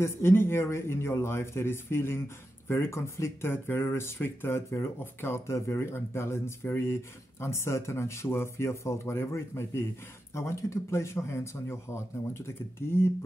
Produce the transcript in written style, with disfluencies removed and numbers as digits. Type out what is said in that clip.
There's any area in your life that is feeling very conflicted, very restricted, very off-kilter, very unbalanced, very uncertain, unsure, fearful, whatever it may be, I want you to place your hands on your heart and I want you to take a deep